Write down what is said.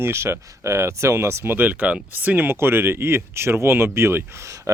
Це у нас моделька в синьому кольорі і червоно-білий.